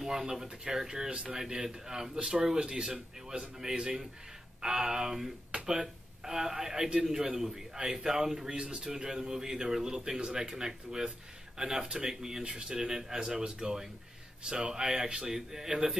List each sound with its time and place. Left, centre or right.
0.0 s speech: centre